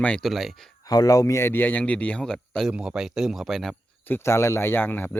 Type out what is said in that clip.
ไม้ต้นไหล เรามีไอเดียหยังดีๆ เฮาก็เติมเข้าไป เติมเข้าไปนะครับ ศึกษาหลายๆ อย่างนะครับ